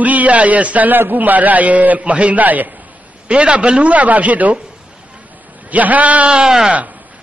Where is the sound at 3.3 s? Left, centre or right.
Right.